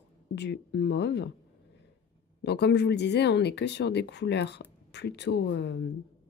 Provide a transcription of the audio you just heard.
Du mauve. Donc comme je vous le disais, on n'est que sur des couleurs plutôt